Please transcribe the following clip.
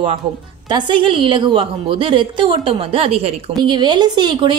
ஆகும். தசைகள் இலகுவாகும் போது இரத்த ஓட்டம் வந்து அதிகரிக்கும். நீங்க வேலை செய்யக்கூடிய